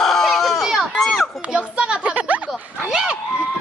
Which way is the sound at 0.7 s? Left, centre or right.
Centre.